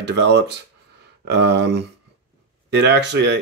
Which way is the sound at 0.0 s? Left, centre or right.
Right.